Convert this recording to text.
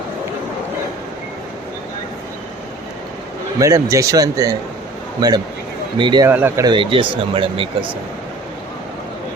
Madam Jaswanth madam, media వాళ్ళు అక్కడ wait చేస్తున్నాం మేడం మీకోసం.